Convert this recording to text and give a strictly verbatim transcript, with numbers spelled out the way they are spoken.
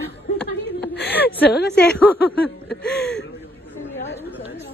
Sữa có sale.